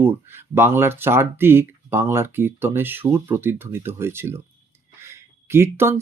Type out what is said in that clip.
বাংলার চারদিক বাংলার কীর্তনের সুর প্রতিধ্বনিত হয়েছিল। কীর্তন।